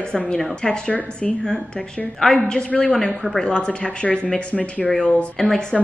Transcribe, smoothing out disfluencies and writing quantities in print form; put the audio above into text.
Some, you know, texture, see, huh, texture. I just really want to incorporate lots of textures, mixed materials, and like some